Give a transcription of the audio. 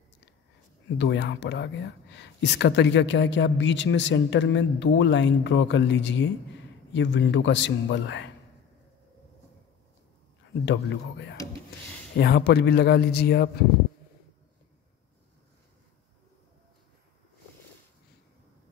दो यहाँ पर आ गया। इसका तरीका क्या है कि आप बीच में सेंटर में दो लाइन ड्रॉ कर लीजिए, ये विंडो का सिंबल है, डब्लू हो गया। यहाँ पर भी लगा लीजिए आप।